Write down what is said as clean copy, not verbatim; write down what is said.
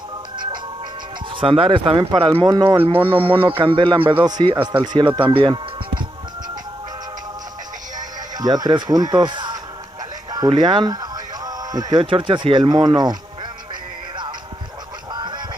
Sus andares también para el mono, Mono Candela Ambedosi, hasta el cielo también. Ya tres juntos. Julián, mi tío Chorchas y el mono.